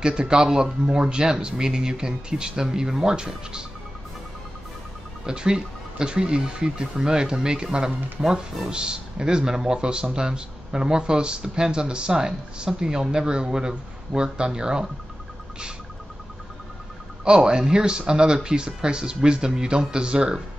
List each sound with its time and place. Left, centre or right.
0.0 s speech: right
5.2 s speech: centre
17.2 s speech: right